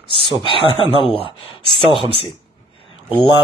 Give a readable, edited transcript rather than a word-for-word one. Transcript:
سبحان الله، 56 والله.